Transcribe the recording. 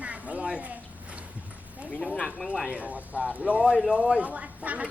อร่อย มีน้ำหนักมั้งวะเนี่ย ลอยลอย ประวัติศาสตร์